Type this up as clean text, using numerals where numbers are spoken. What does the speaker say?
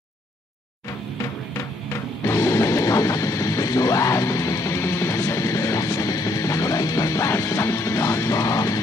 (no speech)